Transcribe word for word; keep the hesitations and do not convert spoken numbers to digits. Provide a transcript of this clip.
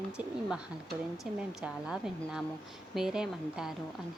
ఈ మహల్ గురించి మేము చాలా విన్నాము, మీరేమంటారు అని.